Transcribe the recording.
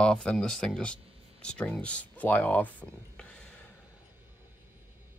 Off, then this thing just strings fly off. And